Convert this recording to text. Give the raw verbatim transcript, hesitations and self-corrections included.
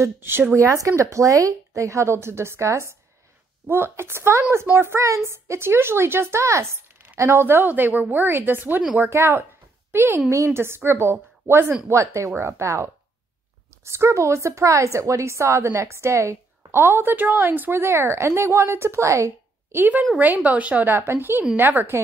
Should, should we ask him to play? They huddled to discuss. Well, it's fun with more friends. It's usually just us. And although they were worried this wouldn't work out, being mean to Scribble wasn't what they were about. Scribble was surprised at what he saw the next day. All the drawings were there, and they wanted to play. Even Rainbow showed up, and he never came.